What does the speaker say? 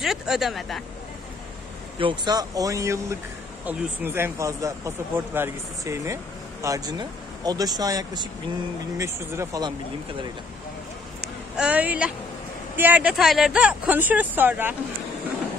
Ücret ödemeden. Yoksa 10 yıllık alıyorsunuz en fazla pasaport vergisi şeyini, harcını. O da şu an yaklaşık 1000-1500 lira falan bildiğim kadarıyla. Öyle. Diğer detayları da konuşuruz sonra.